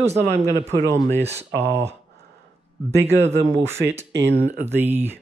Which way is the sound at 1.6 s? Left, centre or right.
Right.